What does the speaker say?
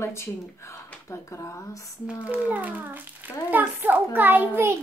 Oblečení. To je krásná. To je Tak to ukáž.